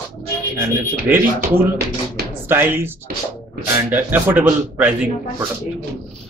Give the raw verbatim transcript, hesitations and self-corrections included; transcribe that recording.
And it's a very cool, stylish and affordable pricing product.